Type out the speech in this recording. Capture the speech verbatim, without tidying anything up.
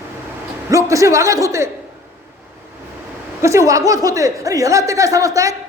लोक कसे वागत होते, कसे वागवत होते आणि याला ते काय समजतायत?